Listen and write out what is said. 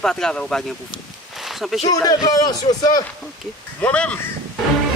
Pa travay ou pa gen pou fè. San peche. Sou deklarasyon sa, mwen menm.